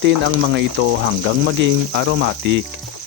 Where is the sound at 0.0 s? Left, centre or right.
Right.